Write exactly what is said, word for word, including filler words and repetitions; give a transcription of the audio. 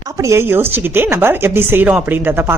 அப்படியே யோசிச்சுக்கிட்டே நம்ம எப்படி செய்யறோம் அப்படின்றத.